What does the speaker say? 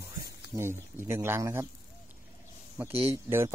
นี่อีกหนึ่งรังนะครับ เมื่อกี้เดิน